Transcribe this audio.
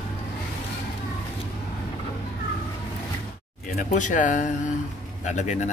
Yan na po siya. Lalagay na.